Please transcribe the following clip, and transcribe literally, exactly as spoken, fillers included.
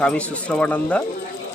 Swami Susrabananda.